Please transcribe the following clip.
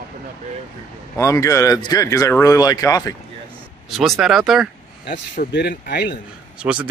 Well, I'm good. It's good because I really like coffee. Yes. So what's that out there? That's Forbidden Island. So what's the